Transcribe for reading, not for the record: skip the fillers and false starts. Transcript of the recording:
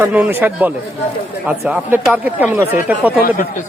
59 বলে। আচ্ছা, আপনার টার্গেট কেমন আছে? এটা কত হলে?